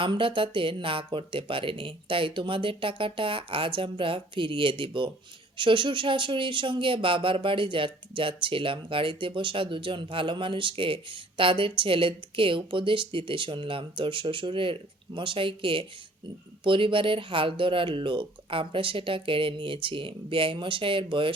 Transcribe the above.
আমরা তাতে না করতে পারিনি, তাই তোমাদের টাকাটা আজ আমরা ফিরিয়ে দিব। শ্বশুর শাশুড়ির সঙ্গে বাবার বাড়ি যাচ্ছিলাম। গাড়িতে বসা দুজন ভালো মানুষকে তাদের ছেলেকে উপদেশ দিতে শুনলাম, তোর শ্বশুরের মশাইকে পরিবারের হাল ধরার লোক, আমরা সেটা কেড়ে নিয়েছি। বেয়াই মশাইয়ের বয়স।